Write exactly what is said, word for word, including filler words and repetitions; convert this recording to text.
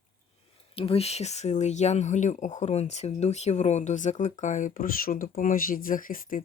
Вищі сили, янголів, охоронців, духів роду, закликаю, прошу, допоможіть захистити.